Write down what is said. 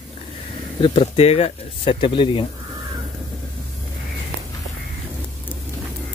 ഒരു പ്രത്യേക സെറ്റപ്പിലിരിക്കണം.